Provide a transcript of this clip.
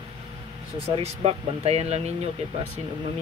So sa wristback, bantayan lang ninyo kay basin og.